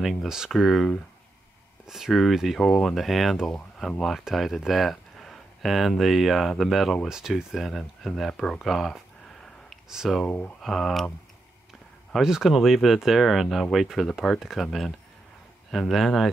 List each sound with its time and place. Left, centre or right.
0.0 s speech: centre
12.1 s speech: centre